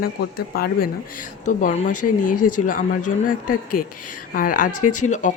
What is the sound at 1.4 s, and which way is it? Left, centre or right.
Speech, left.